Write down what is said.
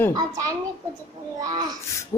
அது தண்ணி குடிக்கும்ல.